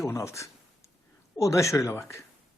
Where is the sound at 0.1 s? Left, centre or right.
Left.